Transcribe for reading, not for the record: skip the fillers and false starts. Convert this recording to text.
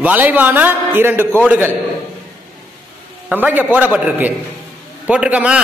வளைவான இரண்டு கோடுகள் நம்ம இங்க போடப்பட்டிருக்கு. போட்டிருக்கோமா?